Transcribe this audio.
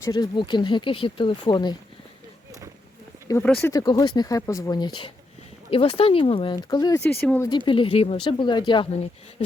Через букінг, яких є телефони, і попросити когось, нехай позвонять. І в останній момент, коли оці всі молоді пілігрими вже були одягнені,